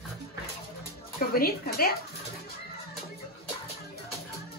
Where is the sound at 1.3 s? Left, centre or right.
Left.